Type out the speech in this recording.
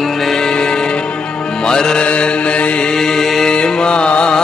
මරණයේ.